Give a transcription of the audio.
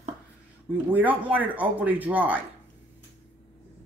We don't want it overly dry.